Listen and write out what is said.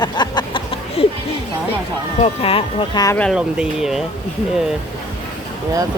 ฉายหน่อยฉายหน่อย พ่อค้าอารมณ์ดีไหมเออ เดี๋ยว